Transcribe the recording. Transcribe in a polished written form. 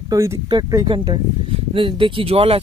ওই দিকটা একটা, এইখানটায় দেখি জল আছে।